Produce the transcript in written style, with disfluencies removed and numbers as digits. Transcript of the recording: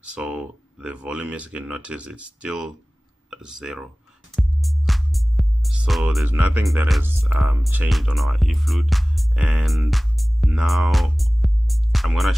So the volume, as you can notice, it's still 0. So there's nothing that has changed on our eFlute. And now I'm gonna